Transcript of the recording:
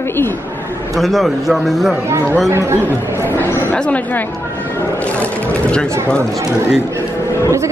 Eat. I know, you drive me nuts. You know, why you not eating? I just want to drink. The drink's a punch, but eat. It's